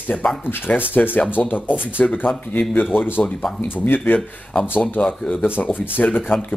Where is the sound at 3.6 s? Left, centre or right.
Left.